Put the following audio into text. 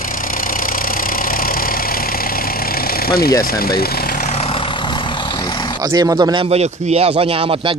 Majd mindjárt eszembe jut. Azért mondom, nem vagyok hülye, az anyámat meg.